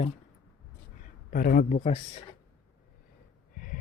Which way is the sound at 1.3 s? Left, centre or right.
Left.